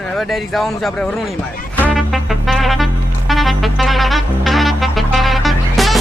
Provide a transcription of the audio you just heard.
હવે ડાયરેક્ટ જવાનું છે આપણે વરુણીમાં.